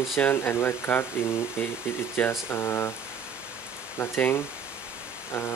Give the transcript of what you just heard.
And wildcard in it is just nothing.